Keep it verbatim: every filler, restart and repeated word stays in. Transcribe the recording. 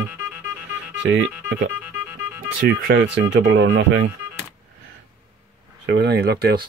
See, I've got two credits in Double or Nothing. So with any luck, they'll